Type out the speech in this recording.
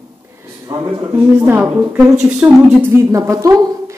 2 метра. Не знаю, короче, все будет видно потом.